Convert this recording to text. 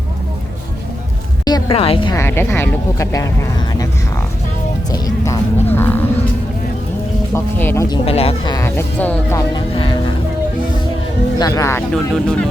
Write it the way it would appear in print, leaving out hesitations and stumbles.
เรียบร้อยค่ะ ได้ถ่ายรูปคู่กับดารานะคะเจอกันนะคะ โอเค น้องหญิงไปแล้วค่ะ แล้วเจอกันนะคะ ตลาดนูนนูนนูน。